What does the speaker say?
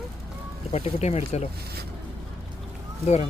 ഒരു പട്ടിക്കുട്ടിയെ മേടിച്ചാലോ? എന്ത് പറയുന്നു?